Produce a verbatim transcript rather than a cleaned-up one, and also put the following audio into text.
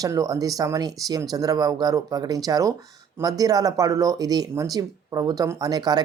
పెన్షన్లు అందిస్తామని సీఎం చంద్రబాబు గారు ప్రకటించారు. మద్దిరాలపాడులో ఇది మంచి ప్రభుత్వం అనే కార్యక్రమం.